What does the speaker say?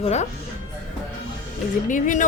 বন্ধুরা, এই যে বিভিন্ন।